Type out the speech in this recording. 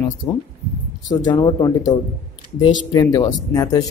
దినోత్సవం. So January 23 Desh Prem Divas, Netaji.